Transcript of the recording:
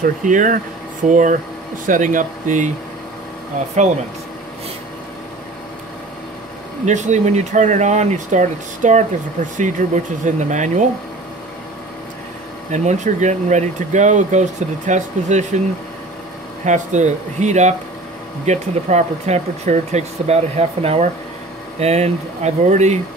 Are here for setting up the filaments. Initially, when you turn it on, you start at start. There's a procedure which is in the manual. And once you're getting ready to go, it goes to the test position, has to heat up, get to the proper temperature. It takes about a half an hour. And I've already